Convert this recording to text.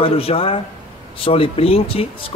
Guarujá, Soleprint,